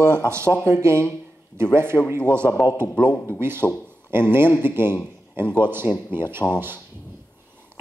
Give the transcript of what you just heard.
A soccer game, the referee was about to blow the whistle and end the game, and God sent me a chance.